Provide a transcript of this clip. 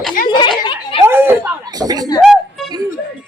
ஏய்.